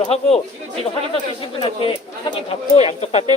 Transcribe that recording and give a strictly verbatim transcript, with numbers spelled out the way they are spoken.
하고 지금 확인서 쓰신 분한테 확인 받고 양쪽 다 떼.